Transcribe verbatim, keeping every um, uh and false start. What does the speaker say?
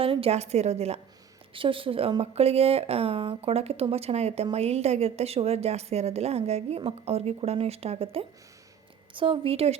ಜಾಸ್ತಿ ಇರೋದಿಲ್ಲ. ಸೊ ಮಕ್ಕಳಿಗೆ ಕೊಡೋಕ್ಕೆ ತುಂಬ ಚೆನ್ನಾಗಿರುತ್ತೆ, ಮೈಲ್ಡಾಗಿರುತ್ತೆ, ಶುಗರ್ ಜಾಸ್ತಿ ಇರೋದಿಲ್ಲ. ಹಾಗಾಗಿ ಮಕ್ ಅವ್ರಿಗೆ ಕೂಡ ಇಷ್ಟ ಆಗುತ್ತೆ. ಸೊ ವೀಡಿಯೋ ಇಷ್ಟ.